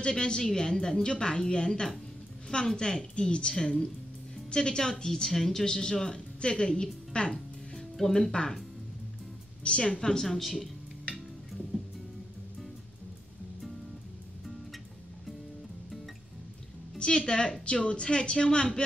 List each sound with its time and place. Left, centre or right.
0.1 s a woman's voice: centre
9.6 s a woman's voice: left
10.4 s speech: centre
17.0 s a woman's voice: left